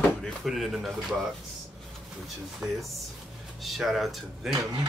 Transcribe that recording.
They put it in another box, which is this. Shout out to them.